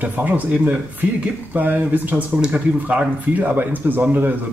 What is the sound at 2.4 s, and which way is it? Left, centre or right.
Speech, right.